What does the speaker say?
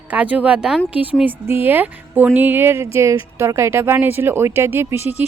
কাজু বাদাম কিশমিশ দিয়ে পনিরের যে তরকারিটা বানিয়েছিল ওইটা দিয়ে পিসি কি।